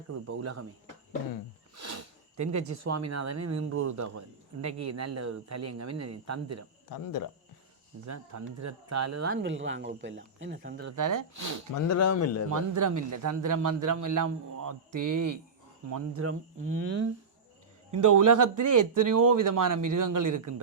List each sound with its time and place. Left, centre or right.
0.1 s speech: right
1.7 s a sound: right
2.4 s a man's voice: right
6.9 s speech: left
8.0 s speech: right
10.8 s a man's voice: right
11.7 s speech: left
12.7 s a man's voice: right
17.9 s a man's voice: right